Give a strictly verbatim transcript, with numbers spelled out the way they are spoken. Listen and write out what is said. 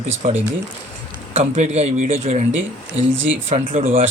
Rupees పడింది. కంప్లీట్గా ఈ వీడియో చూడండి. L G front load wash.